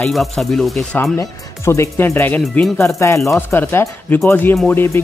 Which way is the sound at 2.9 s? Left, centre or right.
Left.